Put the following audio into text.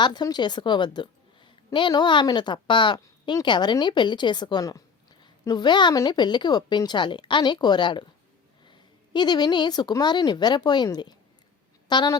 అపార్థం చేసుకోవద్దు. నేను ఆమెను తప్ప ఇంకెవరినీ పెళ్లి చేసుకోను. నువ్వే ఆమెని పెళ్లికి ఒప్పించాలి అని కోరాడు. ఇది విని సుకుమారి నివ్వెరపోయింది. తనను